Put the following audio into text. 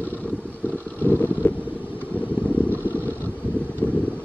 (no speech)